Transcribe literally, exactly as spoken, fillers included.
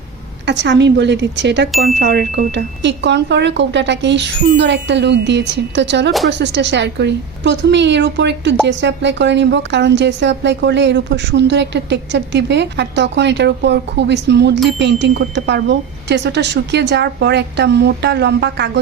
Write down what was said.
আচ্ছা, আমি বলে দিচ্ছি, এটা কর্নফ্লাওয়ারের কৌটা। এই কর্নফ্লাওয়ারের কৌটাটাকে এই সুন্দর একটা লুক দিয়েছি। তো চলো প্রসেসটা শেয়ার করি। প্রথমে এর উপর একটু জেসো অ্যাপ্লাই করে নিব, কারণ জেসো অ্যাপ্লাই করলে এর উপর সুন্দর একটা টেক্সচার দিবে, আর তখন এটার উপর খুব স্মুথলি পেন্টিং করতে পারবো। জেসোটা শুকিয়ে যাওয়ার পর একটা মোটা লম্বা কাগজ।